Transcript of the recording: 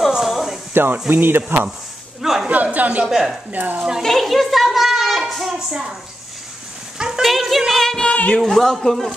Don't. We need a pump. No, I Oh, don't It's not bad. No. Thank you so much. Pass out. Thank you, Manny. You're welcome.